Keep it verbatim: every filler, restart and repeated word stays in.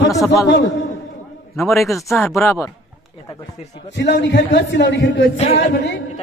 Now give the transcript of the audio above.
सफल नम्बर रहेको छ चार बराबर। सिलाउनी खेलको सिलाउनी खेलको चार भने।